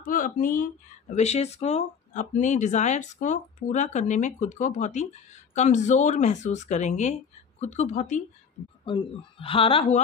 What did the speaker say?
अपनी विशेज़ को, अपनी डिज़ायर्स को पूरा करने में खुद को बहुत ही कमज़ोर महसूस करेंगे, खुद को बहुत ही हारा हुआ।